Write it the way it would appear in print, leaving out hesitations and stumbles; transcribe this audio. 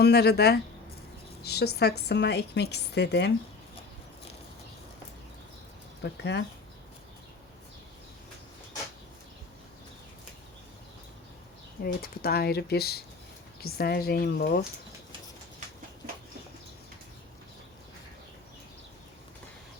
Onları da şu saksıma ekmek istedim. Bakın. Evet, bu da ayrı bir güzel rainbow.